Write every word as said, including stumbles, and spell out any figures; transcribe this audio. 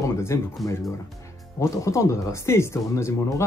まで全部組めるような、ほと、ほとんどだからステージと同じものが。